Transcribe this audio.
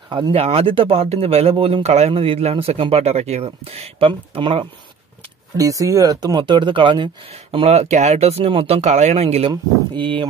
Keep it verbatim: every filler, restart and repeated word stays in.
അതിന്റെ ആദ്യത്തെ പാർട്ടിന്റെ വില പോലും കളയുന്ന രീതിയിലാണ് സെക്കൻഡ് പാർട്ട് ഇറക്കിയത്. ഇപ്പം നമ്മളെ D C U എടുത്ത് മൊത്തം എടുത്ത് കളഞ്ഞ് നമ്മളെ ക്യാരക്ടേഴ്സിനെ മൊത്തം കളയണമെങ്കിലും ഈ.